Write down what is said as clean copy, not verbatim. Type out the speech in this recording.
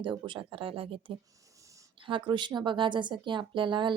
देवपूजा करायला घेते. हा कृष्ण बघा, जसं की आपल्याला.